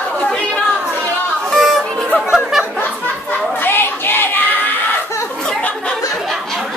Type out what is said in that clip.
Take it off! Take it off! Take it off!